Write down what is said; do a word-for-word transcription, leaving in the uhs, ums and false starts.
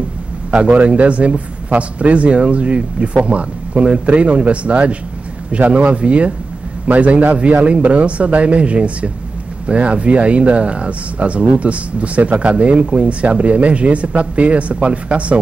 Agora, em dezembro, faço treze anos de, de formado. Quando eu entrei na universidade, já não havia, mas ainda havia a lembrança da emergência, né? Havia ainda as, as lutas do centro acadêmico em se abrir a emergência para ter essa qualificação.